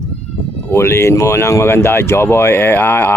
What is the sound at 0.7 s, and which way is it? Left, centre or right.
Speech, left.